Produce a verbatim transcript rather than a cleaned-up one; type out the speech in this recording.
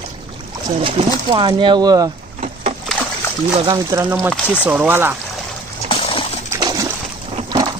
चलती ना पाण्यावर. ही बघा मित्रांनो, मच्छी सोडवाला.